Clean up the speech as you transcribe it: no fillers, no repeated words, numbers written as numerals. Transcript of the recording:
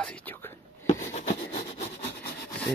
Lazítjuk.